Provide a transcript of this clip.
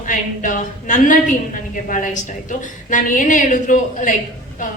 And ನನ್ನ team ನನಗೆ ಭಾಳ ಇಷ್ಟ ಆಯಿತು. ನಾನು ಏನೇ ಹೇಳಿದ್ರು ಲೈಕ್.